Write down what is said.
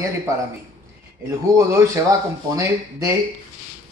Y para mí. El jugo de hoy se va a componer de